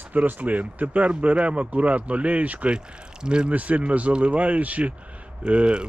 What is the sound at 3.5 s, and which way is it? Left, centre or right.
Speech, right.